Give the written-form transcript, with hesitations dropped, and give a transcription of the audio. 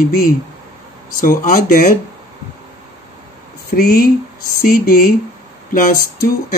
So added 3CD plus 2